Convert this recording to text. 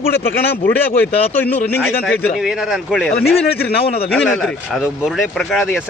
ಬುರುಡೆ ಪ್ರಕರಣ ಬುರುಡೆ ಆಗೋಯ್ತಾ ಅಥವಾ ಇನ್ನೂ ರನ್ನಿಂಗ್ ಇದೆ ಅಂತ ಹೇಳ್ತೀರಾ? ನೀವೇನಾರ ಅನ್ಕೊಳ್ಳಿ. ಅಲ್ಲ, ನೀವೇನ್ ಹೇಳ್ತೀರಿ? ನಾವು ಅನ್ನೋದಲ್ಲ, ನೀವೇನ್ ಹೇಳ್ತೀರಿ? ಅದು ಬುರುಡೆ ಪ್ರಕರಣ, ಅದು.